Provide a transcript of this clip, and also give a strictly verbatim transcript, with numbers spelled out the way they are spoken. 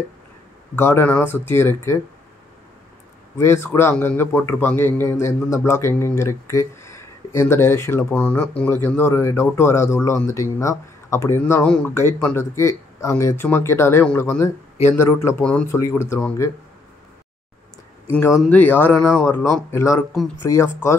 Garden எல்லாம் சுற்றி இருக்குது. வேஸ் கூட அங்கங்கே போட்டிருப்பாங்க, எங்கே எந்தெந்த பிளாக் எங்கெங்கே இருக்குது, எந்த டைரெக்ஷனில் போகணுன்னு. உங்களுக்கு எந்த ஒரு டவுட்டும் வராது உள்ளே வந்துட்டிங்கன்னா. அப்படி இருந்தாலும் உங்களுக்கு கைட் பண்ணுறதுக்கு அங்கே சும்மா கேட்டாலே உங்களுக்கு வந்து எந்த ரூட்டில் போகணுன்னு சொல்லி கொடுத்துருவாங்க. இங்கே வந்து யார் வேணால் வரலாம், எல்லாருக்கும் free of cost.